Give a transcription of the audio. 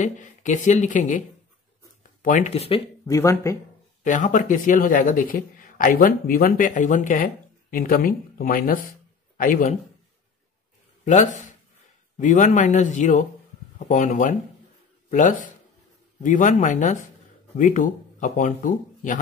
KCL लिखेंगे point किस पे, V1 पे। तो यहाँ पर KCL हो जाएगा, देखिए I1 V1 पे I1 क्या है इनकमिंग, तो minus I1 plus V1 minus 0 upon 1 plus V1 minus V2 upon 2। यहाँ।